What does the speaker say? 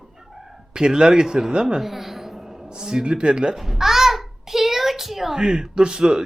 Periler getirdi değil mi? Sihirli periler. Aa, pili uçuyor. Dur.